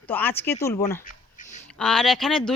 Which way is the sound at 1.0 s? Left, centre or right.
Left.